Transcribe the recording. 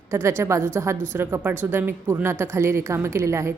तर त्याच्या बाजूचा हा दुसरं कपाटसुद्धा मी पूर्ण आता खाली रिकामं केलेलं आहे.